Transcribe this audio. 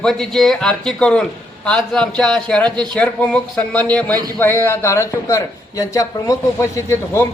गणपतीची आरती करून आज आमच्या शहराचे शहर प्रमुख सन्माननीय महेशभाई धाराशिवकर यांच्या प्रमुख उपस्थितीत होम.